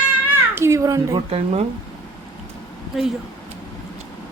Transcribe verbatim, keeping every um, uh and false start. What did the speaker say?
কি বিবরণ? Before time. এই যে।